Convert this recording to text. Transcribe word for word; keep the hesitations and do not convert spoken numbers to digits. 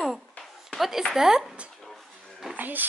What is that? Are you